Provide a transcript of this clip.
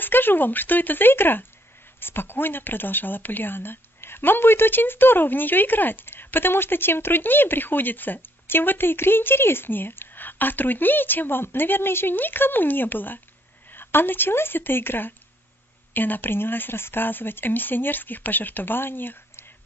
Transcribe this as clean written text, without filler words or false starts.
Скажу вам, что это за игра, спокойно продолжала Поллианна. Вам будет очень здорово в нее играть, потому что чем труднее приходится, тем в этой игре интереснее. А труднее, чем вам, наверное, еще никому не было. А началась эта игра. И она принялась рассказывать о миссионерских пожертвованиях.